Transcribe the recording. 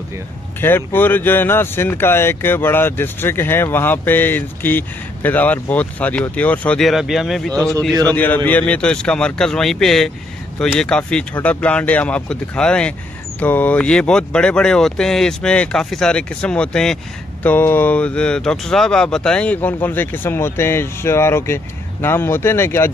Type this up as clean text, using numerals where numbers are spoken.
खैरपुर जो है ना, सिंध का एक बड़ा डिस्ट्रिक्ट है, वहाँ पे इसकी पैदावार बहुत सारी होती है। और सऊदी अरबिया में भी तो होती है, सऊदी अरबिया में तो इसका मरकज़ वहीं पे है। तो ये काफ़ी छोटा प्लांट है, हम आपको दिखा रहे हैं। तो ये बहुत बड़े बड़े होते हैं, इसमें काफ़ी सारे किस्म होते हैं। तो डॉक्टर साहब आप बताएंगे कौन कौन से किस्म होते हैं छुआरों के नाम होते हैं ना कि?